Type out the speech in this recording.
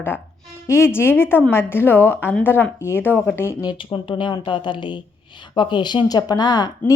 ఈ జీవితం మధ్యలో అందరం ఏదో ఒకటి నేర్చుకుంటూనే ఉంటావు తల్లి. ఒక విషయం చెప్పనా? నీ